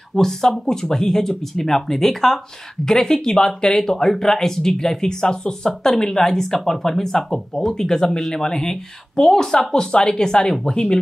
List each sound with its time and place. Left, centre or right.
0.1 s speech: centre